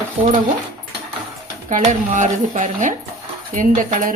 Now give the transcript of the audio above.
போடவும் கலர் மாறுது பாருங்கள். எந்த கலர்.